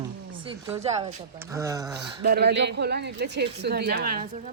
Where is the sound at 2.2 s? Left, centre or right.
Right.